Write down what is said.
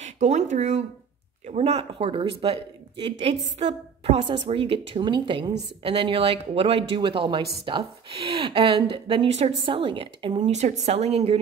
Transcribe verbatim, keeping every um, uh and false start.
Going through, we're not hoarders, but it, it's the process where you get too many things and then you're like, what do I do with all my stuff? And then you start selling it. And when you start selling and getting